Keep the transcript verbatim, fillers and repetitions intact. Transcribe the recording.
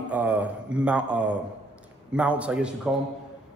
Uh, mount, uh, mounts, I guess you call them.